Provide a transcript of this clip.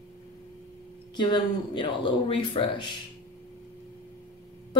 Give him, you know, a little refresh. But